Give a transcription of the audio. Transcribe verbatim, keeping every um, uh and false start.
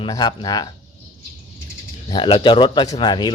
นะครับนะฮะ นะฮะเราจะรดลักษณะนี้